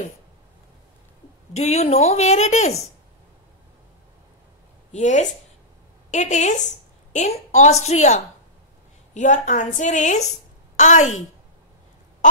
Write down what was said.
Do you know where it is? Yes, it is in Austria. Your answer is I.